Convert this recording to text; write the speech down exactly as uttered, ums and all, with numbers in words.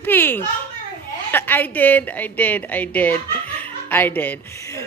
Pink. I did, I did, I did, I did.